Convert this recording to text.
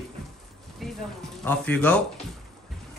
Off you go.